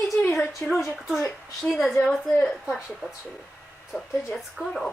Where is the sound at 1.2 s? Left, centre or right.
Centre.